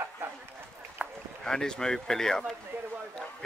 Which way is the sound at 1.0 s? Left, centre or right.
Centre.